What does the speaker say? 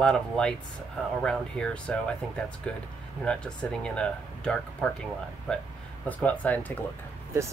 Lot of lights around here, so I think that's good. You're not just sitting in a dark parking lot. But let's go outside and take a look. This